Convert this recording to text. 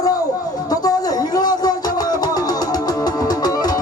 તો આજે હિંગળા તો કહેવાય.